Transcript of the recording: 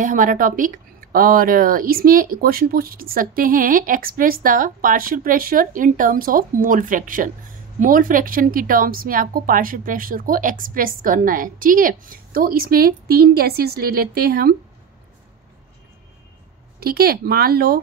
हमारा टॉपिक, और इसमें क्वेश्चन पूछ सकते हैं, express the partial pressure in terms of mole fraction. Mole fraction की टर्म्स में आपको पार्शियल प्रेशर को एक्सप्रेस करना है, ठीक है। तो इसमें तीन गैसेस ले लेते हैं हम, ठीक है। मान लो।